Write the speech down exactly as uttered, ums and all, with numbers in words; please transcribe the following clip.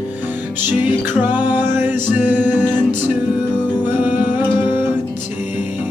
She cries into her tea.